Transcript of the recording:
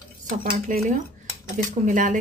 सपाट ले लियो। अब इसको मिला ले।